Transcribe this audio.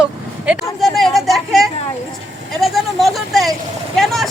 এটা যেন এটা দেখে, এটা যেন নজর দেয় কেন।